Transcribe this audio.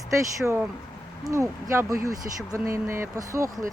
Те, що, ну, я боюся, щоб вони не посохли.